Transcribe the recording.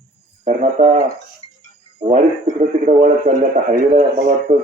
कारण आता वारीच तिकडे तिकडे वाढत चालली. आता हायवेला मला वाटतं.